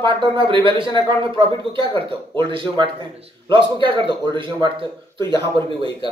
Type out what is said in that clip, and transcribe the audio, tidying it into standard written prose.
Partner में आप revaluation account में प्रॉफिट को क्या करते हो, ओल्ड रेशियो में बांटते हैं, लॉस को क्या करते हो, ओल्ड रेशियो में बांटते हो। तो यहां पर भी वही कर।